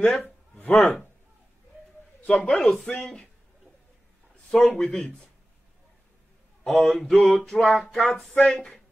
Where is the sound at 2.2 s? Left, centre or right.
Left.